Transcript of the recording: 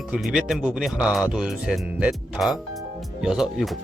그 리벳된 부분이 하나, 둘, 셋, 넷, 다, 여섯, 일곱.